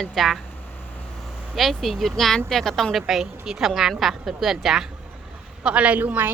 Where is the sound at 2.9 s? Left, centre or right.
Centre.